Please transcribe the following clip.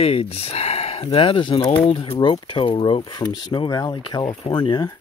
That is an old rope tow rope from Snow Valley, California.